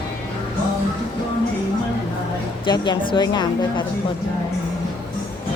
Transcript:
จัดอย่างสวยงามเลยค่ะทุกคน